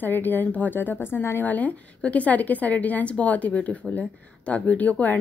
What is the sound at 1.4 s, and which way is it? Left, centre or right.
A woman's voice, left.